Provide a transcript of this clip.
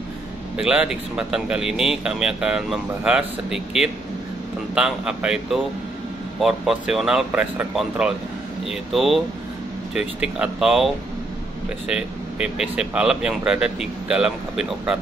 Baiklah, di kesempatan kali ini kami akan membahas sedikit tentang apa itu proportional pressure control, yaitu joystick atau PPC valve yang berada di dalam kabin operator.